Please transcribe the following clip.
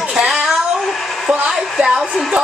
Cow? $5,000?